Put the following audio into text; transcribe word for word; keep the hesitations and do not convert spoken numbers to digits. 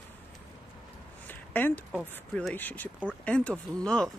End of relationship or end of love.